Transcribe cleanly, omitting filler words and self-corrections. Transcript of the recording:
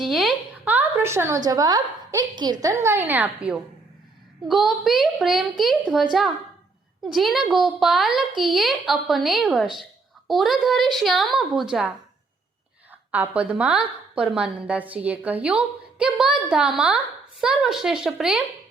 આ પ્રશ્નનો જવાબ એક કીર્તન ગાઈને આપ્યો. ગોપી પ્રેમ કી ધ્વજા, જીન ગોપાલ કિયે અપને વશ, ઉરધર શ્યામ ભુજા. આ પદમાં પરમાનંદદાસજીએ કહ્યું કે બધામાં સર્વશ્રેષ્ઠ પ્રેમ.